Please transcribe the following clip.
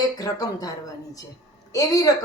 એક રકમ ધારવાની છે, એવી રકમ.